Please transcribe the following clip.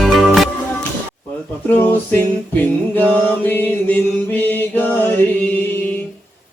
പത്രോസിൻ പിൻഗാമി നിൻ വികാരി.